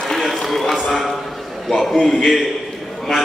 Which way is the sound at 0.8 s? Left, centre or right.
Centre.